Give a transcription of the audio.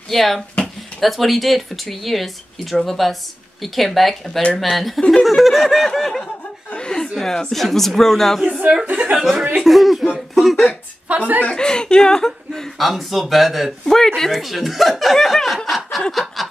Yeah, that's what he did for 2 years. He drove a bus. He came back a better man. Yeah, he was grown up. He served the country. Fun fact. Fun fact. Yeah. I'm so bad at Wait, direction.